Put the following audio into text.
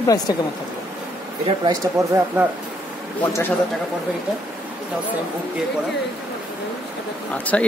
প্রাইসটা কেমন থাকবে? এটার প্রাইসটা পড়বে আপনার 50,000 টাকা পড়বে। এটাও সেম বুক দিয়ে করা। আচ্ছা।